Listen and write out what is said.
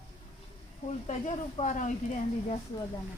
ફૂલ તો જો રૂપારા ઊભી રહે જાસુ.